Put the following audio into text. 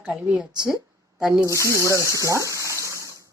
கழுவியாச்சு. தண்ணி ஊற்றி ஊற வச்சுக்கலாம்.